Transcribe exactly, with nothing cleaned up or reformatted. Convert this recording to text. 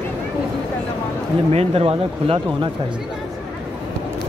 ये मेन दरवाज़ा खुला तो होना चाहिए।